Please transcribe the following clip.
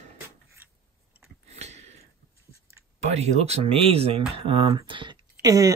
But he looks amazing. And